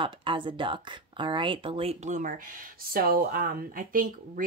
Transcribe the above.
Up as a duck, all right, the late bloomer. So I think